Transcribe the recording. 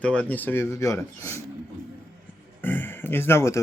To ładnie sobie wybiorę. I znowu to.